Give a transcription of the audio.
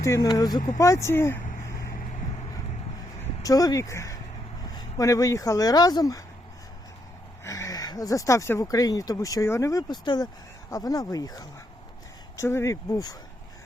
Дитиною з окупації. Чоловік, вони виїхали разом. Зостався в Україні, тому що його не випустили, а вона виїхала. Чоловік був.